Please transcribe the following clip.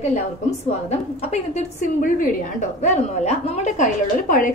എല്ലാവർക്കും സ്വാഗതം. അപ്പൊ ഇന്നത്തെ ഒരു സിമ്പിൾ വീഡിയോ ആണ് കേട്ടോ. വേറൊന്നുമല്ല, നമ്മുടെ കയ്യിലുള്ള ഒരു പഴയ